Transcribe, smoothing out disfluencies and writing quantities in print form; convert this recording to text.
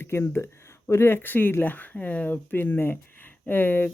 ഒരു രക്ഷയില്ല. പിന്നെ.